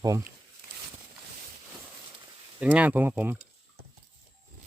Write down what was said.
ผม เป็นงานผมครับผม